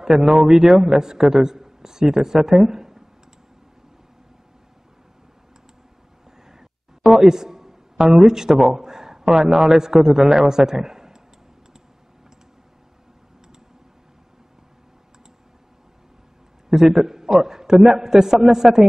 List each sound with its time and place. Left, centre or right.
0.0 s a man's voice: centre
7.2 s a man's voice: centre
10.5 s a sound: centre
16.6 s a man's voice: centre